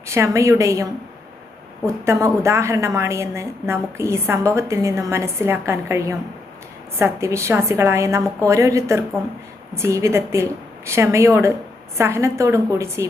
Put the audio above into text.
ക്ഷമയുടെയും ഉത്തമ ഉദാഹരണമാണ് എന്ന് നമുക്ക് ഈ സംഭവത്തിൽ നിന്നും മനസ്സിലാക്കാൻ കഴിയും. സത്യവിശ്വാസികളായ നമുക്ക് ഓരോരുത്തർക്കും ജീവിതത്തിൽ ക്ഷമയോട് സഹനത്തോടും കൂടി.